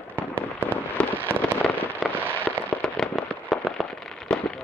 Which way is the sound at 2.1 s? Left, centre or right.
Right.